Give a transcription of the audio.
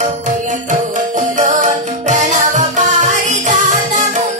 పువ్వుల తోటలో ప్రణవ పారిజాతము.